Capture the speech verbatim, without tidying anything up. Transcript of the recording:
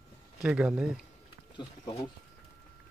केह् गल्ल है?